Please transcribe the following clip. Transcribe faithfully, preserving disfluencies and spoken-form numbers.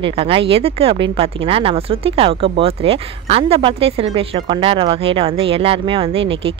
பண்ணியிருக்காங்க. எதுக்கு அப்படின்னு பார்த்தீங்கன்னா, நம்ம ஸ்ருத்திகாவுக்கு பர்த்டே. அந்த பர்த்டே செலிப்ரேஷனை கொண்டாடுற வகையில் வந்து எல்லாருமே வந்து இன்றைக்கி.